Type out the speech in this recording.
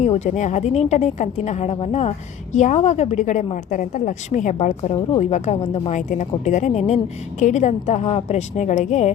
ಯೋಜನೆ 18ನೇ ಕಂತಿನ ಹಣವನ್ನು ಯಾವಾಗ ಬಿಡುಗಡೆ ಮಾಡ್ತಾರೆ ಅಂತ ಲಕ್ಷ್ಮಿ ಹೆಬ್ಬಾಳ್ಕರ್ ಅವರು ಇವಾಗ ಒಂದು ಮಾಹಿತಿಯನ್ನು ಕೊಟ್ಟಿದ್ದಾರೆ. ನಿನ್ನೆ ಕೇಳಿದಂತಹ ಪ್ರಶ್ನೆಗಳಿಗೆ.